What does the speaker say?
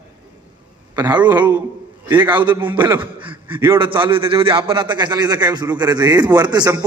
पण हळूहळू एक अगोदर मुंबईला एवढं चालू आहे, त्याच्यामध्ये आपण आता कशाला इथं काय सुरू करायचं, हे वरती संपू.